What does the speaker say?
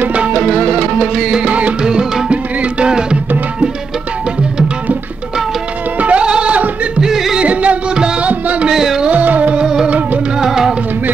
ڪلام ۾ ڏوهه ڏٺي ته ڏوهه ڏٺي هن غلام ۾، او غلام ۾.